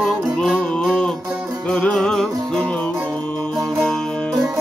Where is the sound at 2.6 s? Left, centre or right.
Centre.